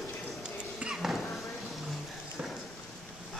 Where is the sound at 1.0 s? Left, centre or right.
Centre.